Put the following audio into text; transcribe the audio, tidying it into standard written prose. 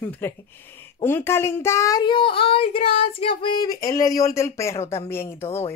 Un calendario. Ay, gracias, baby. Él le dio el del perro también y todo eso.